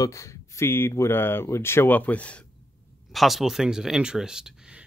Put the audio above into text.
Feed would show up with possible things of interest.